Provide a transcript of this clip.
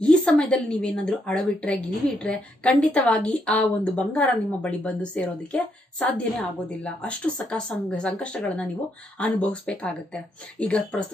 ಈ ಸಮಯದಲ್ಲಿ ನೀವೇನಾದ್ರೂ ಅಡವಿಟ್ರೆ, ಗಿರಿವಿಟ್ರೆ ಖಂಡಿತವಾಗಿ ಆ ಒಂದು ಬಂಗಾರ ನಿಮ್ಮ ಬಳಿ ಬಂದು ಸೇರೋದಕ್ಕೆ ಸಾಧ್ಯನೇ ಆಗೋದಿಲ್ಲ. ಅಷ್ಟು ಸಂಕಷ್ಟಗಳನ್ನ ನೀವು ಅನುಭವಿಸ್ಬೇಕಾಗತ್ತೆ. ಈಗ.